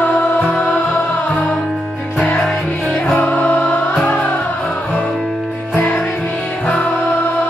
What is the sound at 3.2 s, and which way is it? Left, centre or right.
Music, left.